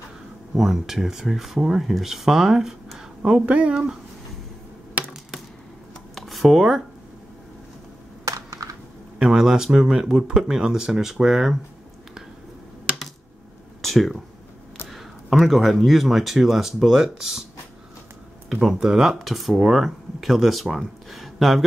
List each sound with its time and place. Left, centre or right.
0.6 s speech: centre
3.2 s speech: centre
6.1 s a sound: centre
8.3 s computer keyboard: right
9.2 s speech: centre
13.7 s a sound: centre
15.4 s speech: centre
18.5 s speech: centre